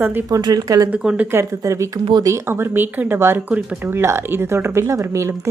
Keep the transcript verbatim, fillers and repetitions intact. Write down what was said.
சந்திப்பொன்றில் கலந்து கொண்டு கருத்து தெரிவிக்கும் போதே அவர் மேற்கண்டவாறு குறிப்பிட்டுள்ளார். இது தொடர்பில் அவர் மேலும்.